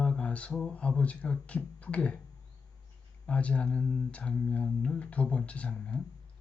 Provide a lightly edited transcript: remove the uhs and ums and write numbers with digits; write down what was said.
돌아가서 아버지가 기쁘게 맞이하는 장면을 두 번째 장면.